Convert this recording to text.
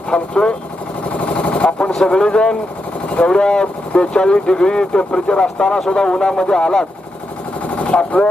थांबतोय. आपण सगळेजण एवढ्या 42 डिग्री टेम्परेचर असताना सुद्धा उन्हामध्ये आलात. आपलं.